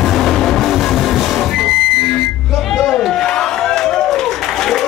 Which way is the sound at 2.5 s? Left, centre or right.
Centre.